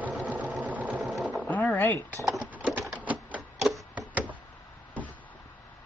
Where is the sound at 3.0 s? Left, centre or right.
Centre.